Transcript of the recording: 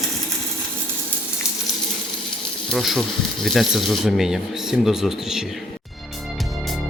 Прошу віднестися з розумінням. Всім до зустрічі.